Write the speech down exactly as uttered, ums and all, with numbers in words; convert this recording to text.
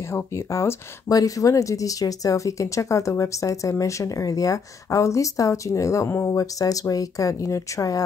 Help you out. But if you want to do this yourself, you can check out the websites I mentioned earlier. I'll list out, you know, a lot more websites where you can, you know, try out.